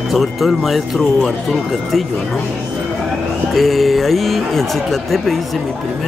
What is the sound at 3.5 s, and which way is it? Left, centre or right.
Speech, centre.